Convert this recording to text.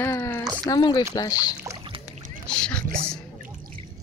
Yes, namong goy flash. Shucks.